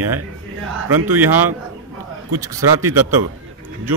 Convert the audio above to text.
है, परंतु यहाँ कुछ शरारती तत्व जो।